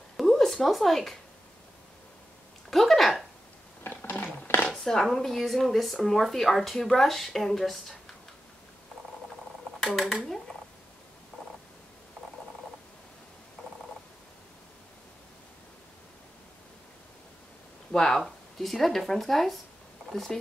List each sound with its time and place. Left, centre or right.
0.2 s speech: centre
2.7 s speech: centre
4.0 s a sound: left
4.7 s speech: centre
17.9 s speech: centre